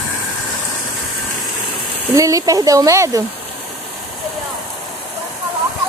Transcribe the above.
Lili perdeu o medo?